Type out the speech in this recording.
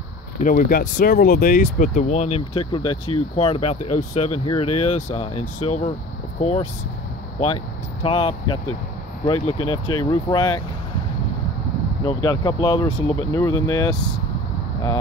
You know, we've got several of these, but the one in particular that you inquired about, the 07, here it is, in silver, of course. White top, got the great looking FJ roof rack. You know, we've got a couple others a little bit newer than this.